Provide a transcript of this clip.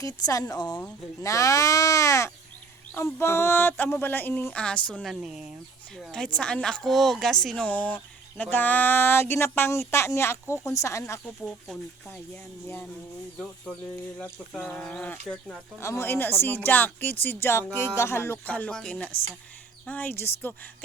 Kitsan, oh. Na. Ambat, amo bala ining aso na ni. Kahit saan ako, gasino, ginapangita niya ako kung saan ako pupunta. Yan, yan. Ido to nila to sa church nato. Amo ina si Jackie, si Jackie, gahalok-halok ina sa. Ay, Diyos ko.